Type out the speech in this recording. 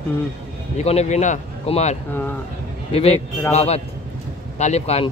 ये कौन है? वीणा कुमार, हाँ, विवेक रावत, तालिब खान।